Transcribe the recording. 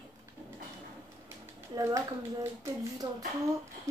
Là-bas, comme vous avez peut-être vu tantôt.